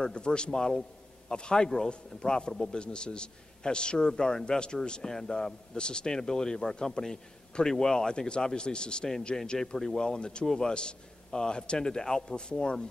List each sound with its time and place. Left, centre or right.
0.0 s a man's voice: left